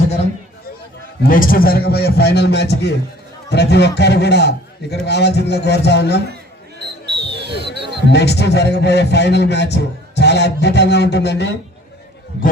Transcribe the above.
Next జరగబోయే final match కి ప్రతి ఒక్కరు కూడా ఇక్కడ రావాల్సిందిగా కోరుతా ఉన్నాం. నెక్స్ట్ జరగబోయే ఫైనల్ మ్యాచ్ చాలా అద్భుతంగా ఉంటుందండి.